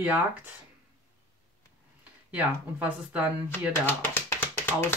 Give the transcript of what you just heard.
Jagd. Ja, und was ist dann hier der